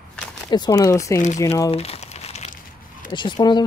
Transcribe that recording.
It's one of those things, you know, it's just one of those.